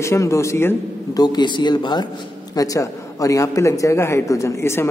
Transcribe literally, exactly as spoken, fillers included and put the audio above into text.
दो C L दो के सी एल बाहर। अच्छा, और यहाँ पे लग जाएगा हाइड्रोजन, इसे।